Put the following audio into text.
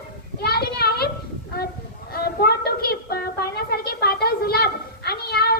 या आहेत पोटदुखी, पाण्यासारखे पातळ जुलाब आणि या.